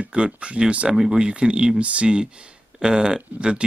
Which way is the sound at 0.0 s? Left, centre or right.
Right.